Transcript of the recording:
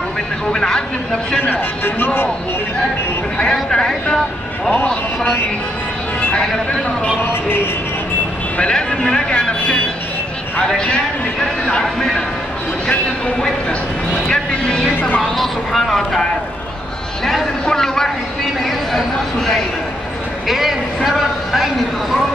وبنعذب نفسنا في النوم وفي الأكل وفي الحياة بتاعتنا، وهو خسران إيه؟ هيلبسنا طلبات إيه؟ فلازم نراجع نفسنا علشان نجدد عزمنا ونجدد قوتنا ونجدد نيتنا مع الله سبحانه وتعالى. لازم كل واحد فينا يسأل نفسه دايما إيه سبب اي تصرف.